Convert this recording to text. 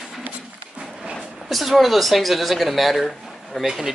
This is one of those things that isn't going to matter or make any